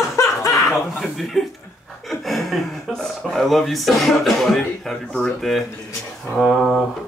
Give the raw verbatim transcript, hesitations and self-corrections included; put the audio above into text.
Dude. I love you so much, buddy. Happy birthday. Uh.